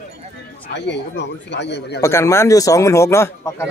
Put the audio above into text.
ขายใหญ่ครับน้อง มันขายใหญ่ ประกันมันอยู่ 26,000 เนาะ ประกัน